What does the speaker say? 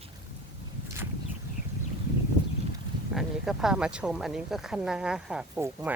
อันนี้ก็พามาชม อันนี้ก็คะน้าค่ะ ปลูกใหม่